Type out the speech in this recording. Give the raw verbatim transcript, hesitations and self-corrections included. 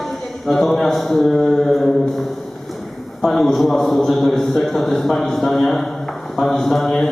Natomiast yy, Pani użyła słów, że to jest sekta, to jest Pani zdania, Pani zdanie.